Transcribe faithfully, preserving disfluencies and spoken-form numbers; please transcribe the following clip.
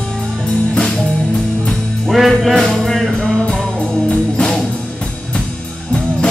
Wait there, my baby, come on home.